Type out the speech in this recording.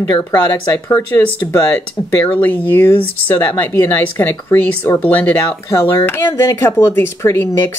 Products I purchased but barely used, so that might be a nice kind of crease or blended out color. And then a couple of these pretty NYX